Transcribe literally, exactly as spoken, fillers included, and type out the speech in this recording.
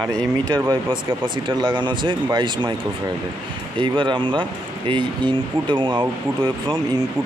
আর emitter bypass capacitor লাগানো আছে বাইশ মাইক্রোফ্যারাডের। এইবার আমরা এই ইনপুট এবং output waveform input.